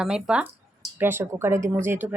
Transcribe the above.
মাইপা pressure কুকারে দিব যেহেতু।